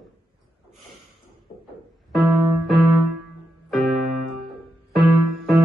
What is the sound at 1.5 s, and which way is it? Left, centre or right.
Music, left.